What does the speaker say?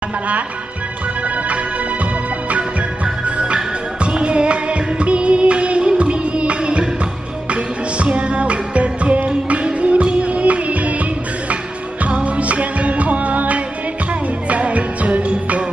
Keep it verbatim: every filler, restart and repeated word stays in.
物啊？甜蜜蜜，你笑得甜蜜蜜，好像花儿开在春风。